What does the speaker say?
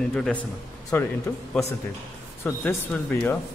Into decimal, sorry, into percentage. So this will be your